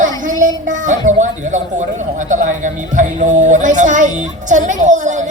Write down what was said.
ให้เล่นได้ ไม่เพราะว่าเดี๋ยวเรากลัวเรื่องของอันตรายไงมีไพโลนะครับ ไม่ใช่ มี ฉันไม่กลัวอะไร.